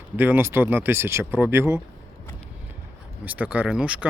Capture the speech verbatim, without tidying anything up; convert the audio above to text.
дев'яносто одна тисяча пробігу. Ось така ренушка.